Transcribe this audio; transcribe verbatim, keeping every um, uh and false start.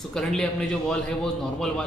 So currently अपने जो wall है वो नॉर्मल वॉल।